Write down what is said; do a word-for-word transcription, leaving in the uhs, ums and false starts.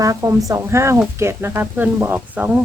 วาคมสองห้าหกเจ็ดนะคะ เพื่อนบอกสอง